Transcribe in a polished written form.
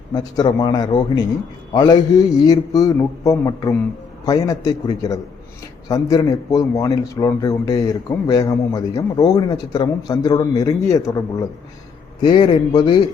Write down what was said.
நட்சத்திரமான ரோஹிணி அழகு, ஈர்ப்பு, நுட்பம் மற்றும் பயணத்தை குறிக்கிறது. சந்திரன் எப்போதும் வானில் சுழன்று கொண்டே இருக்கும், வேகமும் அதிகம். ரோகிணி நட்சத்திரமும் சந்திரனுடன் நெருங்கிய தொடர்புள்ளது. தேர் என்பது